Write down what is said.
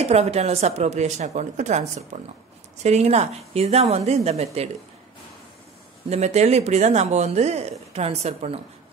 Profit and loss appropriation அக்கௌண்ட்டுக்கு transfer பண்ணோம். சரிங்களா? இதுதான் வந்து இந்த மெத்தேடு. இந்த மெத்தேடில் இப்படி தான் நம்ம வந்து ட்ரான்ஸ்ஃபர் பண்ணோம்.